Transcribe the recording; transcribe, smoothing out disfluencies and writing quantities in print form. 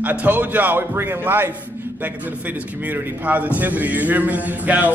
I told y'all, we're bringing life back into the fitness community. Positivity, you hear me? Got